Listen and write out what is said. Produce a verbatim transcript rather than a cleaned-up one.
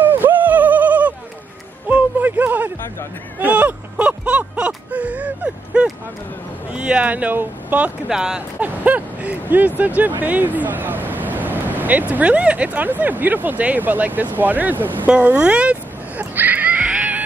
Oh, oh my god. I'm done. I'm a little done. Yeah, no, fuck that. You're such a baby. It's really, it's honestly a beautiful day, but like this water is a brisk.